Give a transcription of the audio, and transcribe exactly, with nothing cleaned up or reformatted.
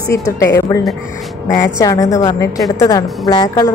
Seater ടേബിളിന് മാച്ചാണെന്ന് പറഞ്ഞിട്ട് എടുത്തതാണ്. Black colour.